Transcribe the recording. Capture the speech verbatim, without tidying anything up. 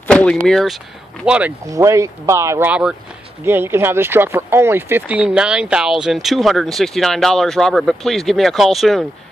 Folding mirrors. What a great buy, Robert. Again, you can have this truck for only fifty-nine thousand two hundred sixty-nine dollars, Robert, but please give me a call soon.